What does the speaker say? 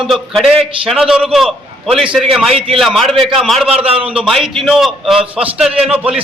ಒಂದು ಕಡೆ ಕ್ಷಣದವರೆಗೂ ಪೊಲೀಸರಿಗೆ ಮಾಹಿತಿ ಇಲ್ಲ, ಮಾಡಬೇಕಾ ಮಾಡಬಾರ್ದಾ ಅನ್ನೋ ಒಂದು ಮಾಹಿತಿನೂ ಸ್ಪಷ್ಟತೆಯೂ ಪೊಲೀಸ್.